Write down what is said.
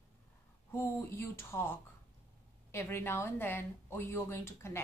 who you talk every now and then, or you're going to connect.